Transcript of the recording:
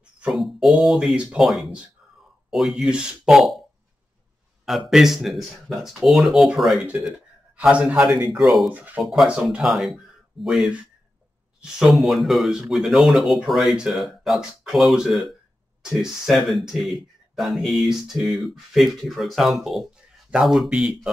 From all these points, or you spot a business that's owner operated, hasn't had any growth for quite some time, with someone who's with an owner operator that's closer to 70 than he is to 50, for example, that would be